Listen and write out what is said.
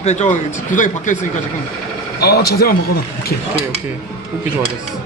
앞에 저 구석에 박혀 있으니까 지금. 아, 자세만 바꿔놔. 오케이. 오케이, 오케이. 뽑기 좋아졌어.